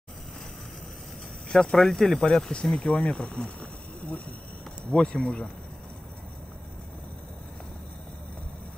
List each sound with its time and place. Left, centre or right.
1.5 s speech: centre
2.9 s speech: left
4.9 s speech: centre